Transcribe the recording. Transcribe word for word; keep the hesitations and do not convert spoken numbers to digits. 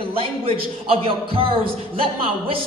The language of your curves. Let my whisper.